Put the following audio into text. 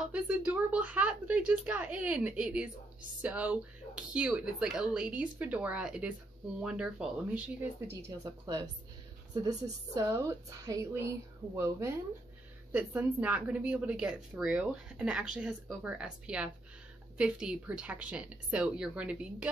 This adorable hat that I just got in. It is so cute. It's like a lady's fedora. It is wonderful. Let me show you guys the details up close. So this is so tightly woven that sun's not going to be able to get through, and it actually has over SPF 50 protection. So you're going to be good.